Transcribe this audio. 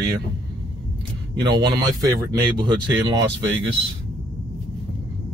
You know, one of my favorite neighborhoods here in Las Vegas.